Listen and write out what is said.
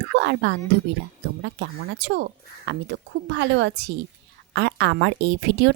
আর বান্ধবীরা, তোমরা কেমন আছো? আমি তো খুব ভালো আছি। আর আমার এই ভিডিও।